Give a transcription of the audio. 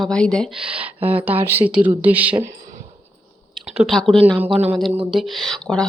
সবাই দেয় তার স্মৃতির উদ্দেশ্যে। একটু ঠাকুরের নামগান আমাদের মধ্যে করা।